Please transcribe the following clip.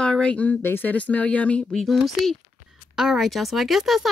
Rating. They said it smelled yummy. We gonna see. All right, y'all. So I guess that's